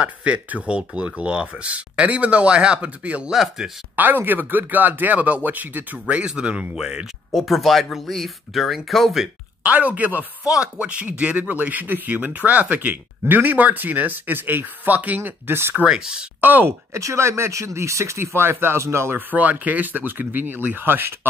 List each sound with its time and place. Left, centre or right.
0.0 s speech: right
3.3 s speech: centre
3.9 s speech: right
6.2 s speech: right
7.3 s speech: centre
9.6 s speech: right
10.6 s speech: right
15.7 s speech: right
16.3 s speech: right
16.6 s speech: right
19.1 s speech: right